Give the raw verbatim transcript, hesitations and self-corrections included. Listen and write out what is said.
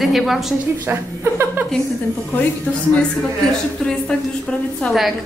Nie byłam szczęśliwsza. Piękny ten pokoik i to w sumie jest chyba pierwszy, który jest tak już prawie cały. Tak.